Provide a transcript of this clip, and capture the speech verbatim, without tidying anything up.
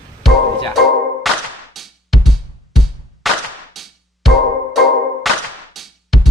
สวัสดีจ้ะ